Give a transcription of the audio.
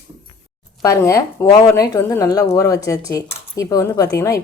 பாருங்கள், over night வந்து நல்லா ஊற வச்சாச்சு. இப்போ வந்து பார்த்திங்கன்னா.